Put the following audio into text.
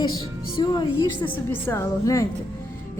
Все, їжте собі сало, гляньте.